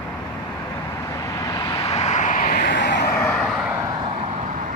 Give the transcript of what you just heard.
(no speech)